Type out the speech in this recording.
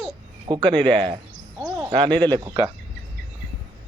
కుక్క నీదే? నీదేలే కుక్క.